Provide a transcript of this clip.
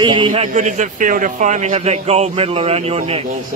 Edie, how good does it feel to finally have that gold medal around your neck?